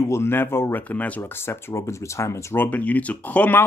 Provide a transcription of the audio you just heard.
Will never recognize or accept Robben's retirement. Robben, you need to come out.